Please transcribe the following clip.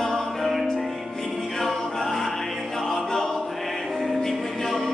Are taking a ride on the planet.